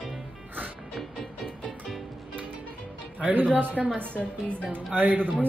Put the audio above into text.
You drop the mustard, please down. I ate the mustard.